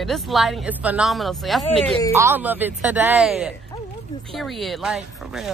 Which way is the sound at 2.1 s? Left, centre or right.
Centre.